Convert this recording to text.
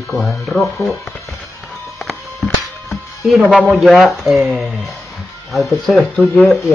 En rojo. Y nos vamos ya al tercer estuche y